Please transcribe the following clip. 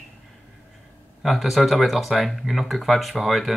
Ja, das soll es aber jetzt auch sein. Genug gequatscht für heute.